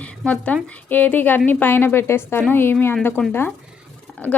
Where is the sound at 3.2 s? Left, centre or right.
Centre.